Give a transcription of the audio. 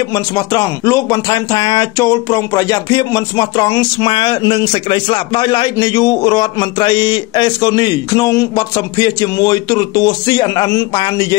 មិនស្មោះត្រង់។ លោកបន្ថែមថា ចូលប្រុងប្រយ័ត្ន ភាពមិនស្មោះត្រង់ស្មើនឹងសេចក្តីស្លាប់។ ដោយឡែកនាយករដ្ឋមន្ត្រីអេស្តូនី ក្នុងបទសម្ភាសន៍ជាមួយទូរទស្សន៍ CNN បាននិយាយ